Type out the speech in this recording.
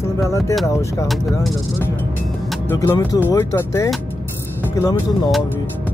Pela lateral, os carros grandes, ó, tudo. Do quilômetro 8 até o quilômetro 9.